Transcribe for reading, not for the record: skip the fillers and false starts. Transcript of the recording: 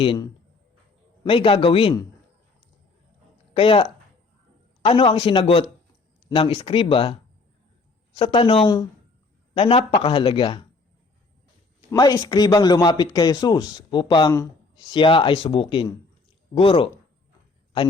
May gagawin. Kaya ano ang sinagot ng eskriba sa tanong na napakahalaga? May eskribang lumapit kay Jesus upang siya ay subukin. "Guro,